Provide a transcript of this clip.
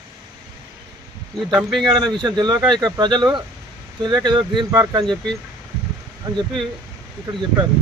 ఈ dumping yard అనే విషయం తెలియక ఇక్కడ ప్రజలు తెలియక ఏదో గ్రీన్ పార్క్ అని చెప్పి ఇక్కడ చెప్పారు.